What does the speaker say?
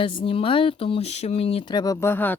Я знімаю, тому що мені треба багато.